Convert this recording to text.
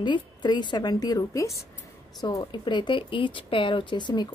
370 rupees. So ఇప్పుడైతే each పేర్ వచ్చేసి మీకు.